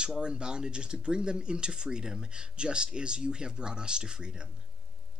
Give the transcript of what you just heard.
Who are in bondage and to bring them into freedom, just as you have brought us to freedom.